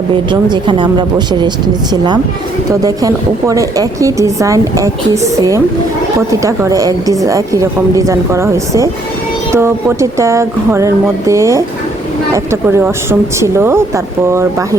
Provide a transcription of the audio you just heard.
Bedroom, যেখানে আমরা বসে রেস্ট নিচ্ছিলাম। তো দেখেন উপরে একই ডিজাইন, একই সেম, প্রতিটা ঘরে একই রকম ডিজাইন করা হয়েছে। তো প্রতিটা ঘরের মধ্যে একটা করে ওয়াশরুম ছিল। তারপর বাহির।